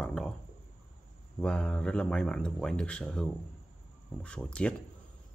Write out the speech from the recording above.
Đó. Và rất là may mắn là Vũ Anh được sở hữu một số chiếc.